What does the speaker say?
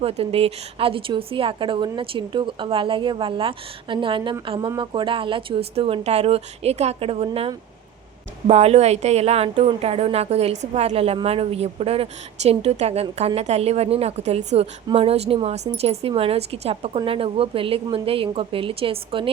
పోతుంది. అది చూసి అక్కడ ఉన్న చింటూ అలాగే వాళ్ళ నాన్న అమ్మమ్మ కూడా అలా చూస్తూ ఉంటారు. ఇక అక్కడ ఉన్న బాలు అయితే ఇలా అంటూ ఉంటాడు, నాకు తెలుసు పార్లలమ్మ, నువ్వు ఎప్పుడో చింటూ కన్న తల్లివని నాకు తెలుసు. మనోజ్ని మోసం చేసి మనోజ్కి చెప్పకుండా నువ్వు పెళ్ళికి ముందే ఇంకో పెళ్లి చేసుకొని.